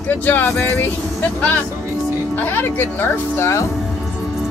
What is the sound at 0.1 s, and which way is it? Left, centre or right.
Speech, left.